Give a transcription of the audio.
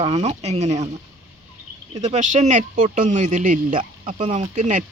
കാണും എങ്ങനെയാണ് ഇത്. പക്ഷേ നെറ്റ് പോട്ടൊന്നും ഇതിലില്ല. അപ്പോൾ നമുക്ക് നെറ്റ്